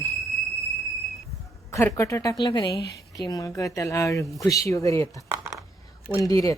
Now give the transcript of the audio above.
खरकटं टाकलं का नाही की मग त्याला घुशी वगैरे येतात, उंदीर येतात.